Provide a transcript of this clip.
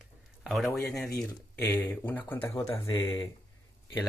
Ahora voy a añadir unas cuantas gotas de el